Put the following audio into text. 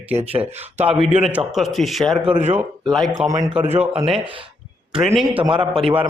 છે. તો આ વિડીયોને ચોક્કસથી શેર કરજો, લાઇક, કોમેન્ટ કરજો અને ટ્રેનિંગ તમારા પરિવાર.